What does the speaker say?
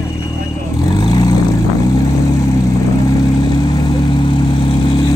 (no speech)